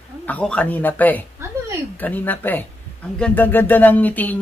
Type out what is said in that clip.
Ako kanina pa eh. Ano live? Kanina pa eh. Ang ganda-ganda ng ngiti.